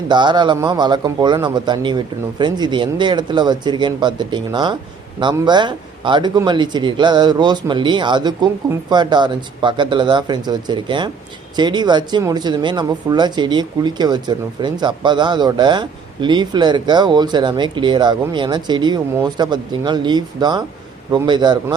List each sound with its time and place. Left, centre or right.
0.1 s speech: centre